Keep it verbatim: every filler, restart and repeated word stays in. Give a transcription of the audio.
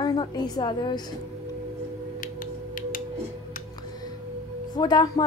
Not these others. For that.